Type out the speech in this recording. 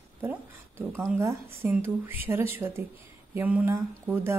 બરાબર? તો ગંગા, સિંધુ, સરસ્વતી, યમુના, ગોદાવરી.